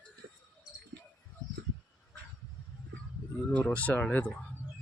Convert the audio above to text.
200 ವರ್ಷ ಹಳೇದು.